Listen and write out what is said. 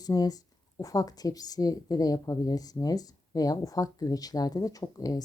Ufak tepside de yapabilirsiniz veya ufak güveçlerde de çok.